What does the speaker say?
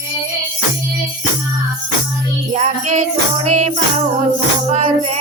યા કે જોડે બહુ શોભશે.